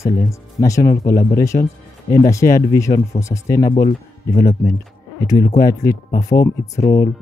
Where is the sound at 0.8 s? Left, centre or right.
Left.